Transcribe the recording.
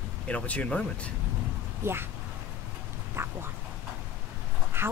Inopportune moment. Yeah, that one. How